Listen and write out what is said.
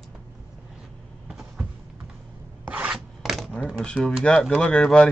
All right, let's see what we got. Good luck, everybody.